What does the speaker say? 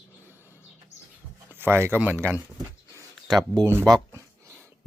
ไฟก็เหมือนกัน กับ BlueBox.